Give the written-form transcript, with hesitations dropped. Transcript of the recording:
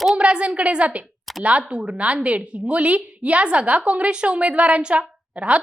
ओमराजेंकडे जाते. लातूर, नांदेड, हिंगोली या जागा काँग्रेसच्या उमेदवारांच्या.